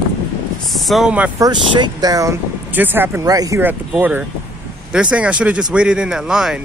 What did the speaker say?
So my first shakedown just happened right here at the border. They're saying I should have just waited in that line.